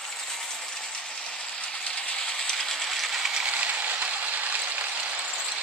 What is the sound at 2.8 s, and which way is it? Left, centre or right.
Train, centre.